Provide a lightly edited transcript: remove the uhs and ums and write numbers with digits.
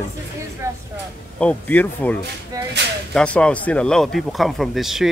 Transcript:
This is his restaurant. Oh, beautiful. Very good. That's why I've seen a lot of people come from the street.